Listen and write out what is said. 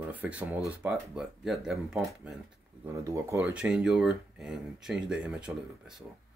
Gonna fix some other spot, but yeah, I'm pumped, man. We're gonna do a color changeover and change the image a little bit. So.